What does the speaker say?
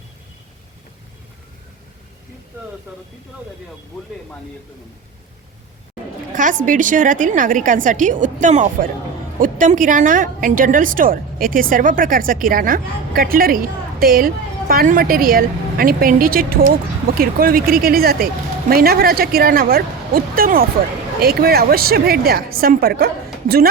तीच सर, तीच राहू द्या, ते बोलले माने येतो म्हणून. खास बीड शहरातील नागरिकांसाठी उत्तम ऑफर. उत्तम किराणा and general store येथे सर्व प्रकारचा किराणा, कटलरी, तेल, पान मटेरियल आणि पेंडीचे ठोक व किरकोळ विक्री केली जाते. महिनाभराच्या किराणावर उत्तम ऑफर. एक वेळ अवश्य भेट द्या. संपर्क जुना.